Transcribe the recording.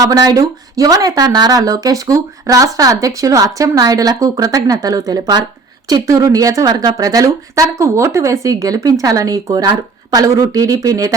నాయుడు, యువనేత నారా లోకేష్ కు, రాష్ట్ర అధ్యక్షులు అచ్చెన్నాయుడులకు కృతజ్ఞతలు తెలిపారు. చిత్తూరు నియోజకవర్గ ప్రజలు తనకు ఓటు వేసి గెలిపించాలని కోరారు. పలువురు టీడీపీ నేతలు.